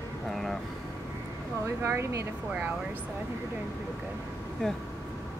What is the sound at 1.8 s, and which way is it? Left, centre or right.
Speech, right.